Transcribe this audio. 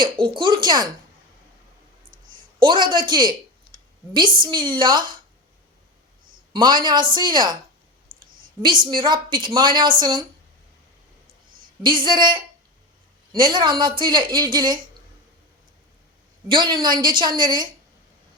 Okurken oradaki Bismillah manasıyla Bismi Rabbik manasının bizlere neler anlattığıyla ilgili gönlümden geçenleri.